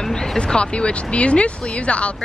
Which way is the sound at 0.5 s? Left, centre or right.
Left.